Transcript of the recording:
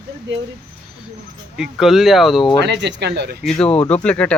ಈ ಕಲ್ಲು ಯಾವುದು? ಇದು ಡೂಪ್ಲಿಕೇಟ್.